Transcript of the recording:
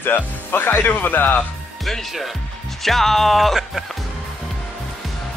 Wat ga je doen vandaag? Lunchen. Ciao!